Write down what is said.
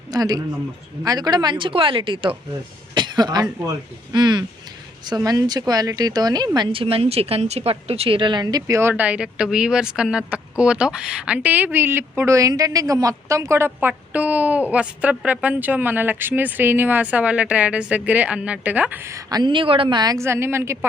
అది. మనం నమ్మొచ్చు. అది కూడా మంచి క్వాలిటీతో. Top quality. So మంచి క్వాలిటీతోని మంచి మంచి కంచి పట్టు చీరలండి, pure direct weavers కన్నా తక్కువతో. అంటే వీళ్ళు ఇప్పుడు ఏంటంటే ఇంకా మొత్తం కూడా పట్టు వస్త్ర ప్రపంచం మన లక్ష్మీ శ్రీనివాస వాళ్ళ ట్రేడర్స్ దగ్గరే అన్నట్టుగా అన్నీ కూడా మ్యాక్స్ అన్నీ మనకి.